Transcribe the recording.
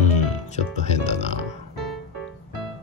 ちょっと変だな。